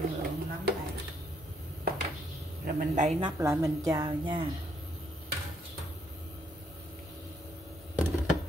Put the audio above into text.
Lượng nấm này. Rồi mình đậy nắp lại mình chờ nha.